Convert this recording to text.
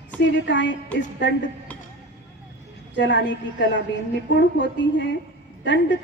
सेविकाएं इस दंड चलाने की कला में निपुण होती हैं। दंड।